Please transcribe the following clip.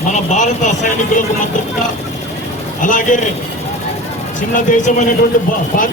మన భారత సైనికులకు మద్దతుగా, అలాగే చిన్న దేశమైనటువంటి.